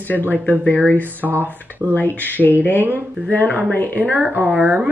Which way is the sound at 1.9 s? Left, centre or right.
Left.